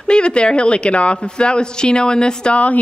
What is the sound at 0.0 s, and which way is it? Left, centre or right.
A woman's voice, centre.